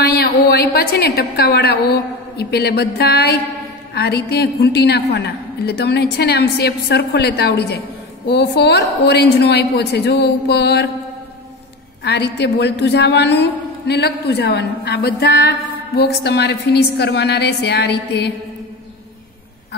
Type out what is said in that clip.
અહીંયા ઓ આપ્યા છે ને, ટપકાવાળા ઓ, એ પેલે બધાય આ રીતે ઘૂંટી નાખવાના, એટલે તમને છે ને આમ શેપ સરખો લેતા આવડી જાય. ઓ ફોર ઓરેન્જનો આપ્યો છે, જો ઉપર. આ રીતે બોલતું જવાનું ને લખતું જવાનું. આ બધા બોક્સ તમારે ફિનિશ કરવાના રહેશે આ રીતે.